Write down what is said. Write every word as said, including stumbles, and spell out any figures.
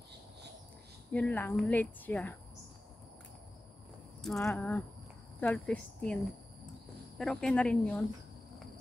Yun lang, late siya. Mga twelve fifteen. Pero okay na rin yun.